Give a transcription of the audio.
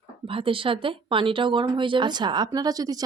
ভাতের সাথে পানিটাও গরম হয়ে যাবে। আচ্ছা, আপনারা যদি